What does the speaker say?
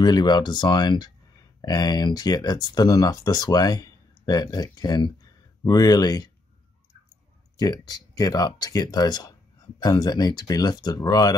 Really well designed, and yet it's thin enough this way that it can really get up to get those pins that need to be lifted right.